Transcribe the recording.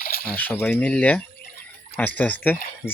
আর সবাই মিললে আস্তে আস্তে।